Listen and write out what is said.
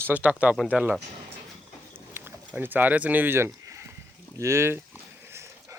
टाकतो आपण त्यांना. आणि चाऱ्याचं नियोजन हे.